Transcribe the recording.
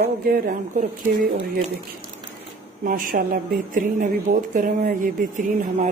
हो गया रैम को रखे हुए और ये देखिए माशाल्लाह बेहतरीन, अभी बहुत गर्म है ये, बेहतरीन हमारे।